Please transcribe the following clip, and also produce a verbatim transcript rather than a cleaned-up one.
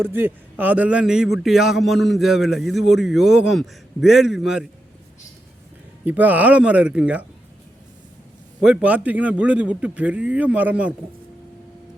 பொருத்தி அதெல்லாம் நெய் விட்டு யாகம் பண்ணணும்னு தேவையில்லை. இது ஒரு யோகம், வேள்வி மாதிரி. இப்போ ஆலமரம் இருக்குங்க, போய் பார்த்தீங்கன்னா விழுது விட்டு பெரிய மரமாக இருக்கும்.